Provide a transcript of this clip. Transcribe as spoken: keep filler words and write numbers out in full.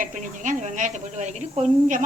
Cut பண்ணி வச்சுருக்கேன். அந்த வெங்காயத்தை போட்டு வதக்கிட்டு கொஞ்சமாக.